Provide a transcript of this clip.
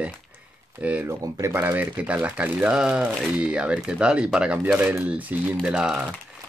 Lo compré para ver qué tal la calidad y a ver qué tal, y para cambiar el sillín de la.